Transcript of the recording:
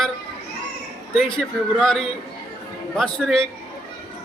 23শে ফেব্রুয়ারি বাৎসরিক।